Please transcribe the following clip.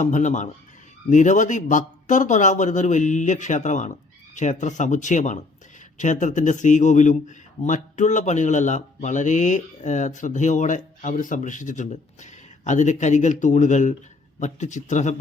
സമ്പന്നമാണ്. നിരവധി ഭക്തർ തൊഴാൻ വരുന്നൊരു വലിയ ക്ഷേത്രമാണ്, ക്ഷേത്ര സമുച്ചയമാണ്. ക്ഷേത്രത്തിന്റെ ശ്രീകോവിലും മറ്റുള്ള പണികളെല്ലാം വളരെ ശ്രദ്ധയോടെ അവർ സംരക്ഷിച്ചിട്ടുണ്ട്. അതിന്റെ കരിങ്കൽ തൂണുകൾ, മറ്റ് ചിത്ര.